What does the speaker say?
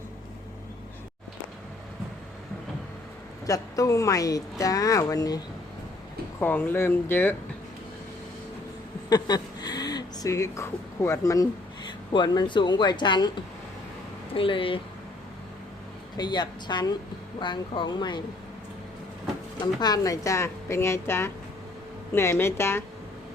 จัดตู้ใหม่จ้าวันนี้ ของเริ่มเยอะ ซื้อขวดมันสูงกว่าชั้น ก็เลย ขยับชั้นวางของใหม่ สัมภาษณ์หน่อยจ้า เป็นไงจ้า เหนื่อยไหมจ้า